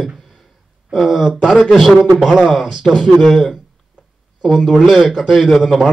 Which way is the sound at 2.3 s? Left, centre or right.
Centre.